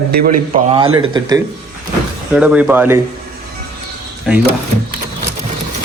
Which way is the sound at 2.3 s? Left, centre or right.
Centre.